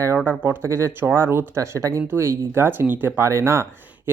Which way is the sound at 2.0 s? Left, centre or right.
Right.